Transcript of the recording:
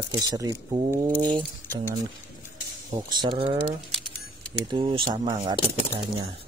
G1000 dengan boxer itu sama, nggak ada bedanya.